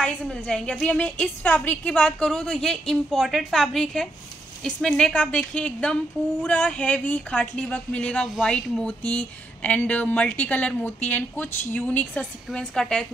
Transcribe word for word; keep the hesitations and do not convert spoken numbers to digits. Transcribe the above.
Size मिल जाएंगे। अभी हमें इस फैब्रिक की बात करूँ तो ये इम्पोर्टेड फैब्रिक है। इसमें नेक आप देखिए एकदम पूरा हैवी खाटली वर्क मिलेगा, वाइट मोती and multi colour मोती एंड कुछ यूनिक सा सीक्वेंस का टच।